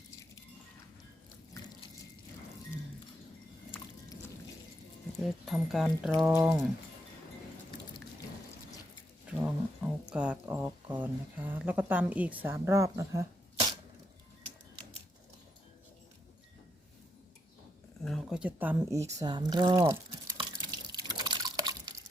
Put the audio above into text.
จะทำการรอง เอากากออกก่อนนะคะ แล้วก็ตำอีก3รอบนะคะ เราก็จะตำอีก3รอบ